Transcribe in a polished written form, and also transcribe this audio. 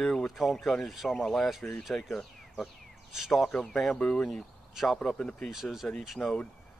Do with culm cutting, as you saw in my last video, you take a stalk of bamboo and you chop it up into pieces at each node.